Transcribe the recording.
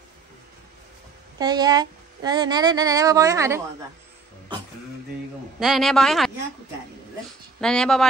Đây đây đây nè, đây nè, boy hỏi đi. Đây nè, boy hỏi. Đây nè, boy.